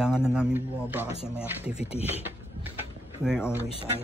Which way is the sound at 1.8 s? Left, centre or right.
Left.